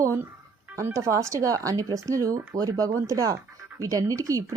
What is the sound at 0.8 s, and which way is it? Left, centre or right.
Speech, right.